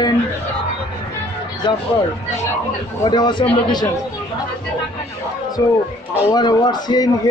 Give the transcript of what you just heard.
Zafar, what a awesome location. So what seeing here.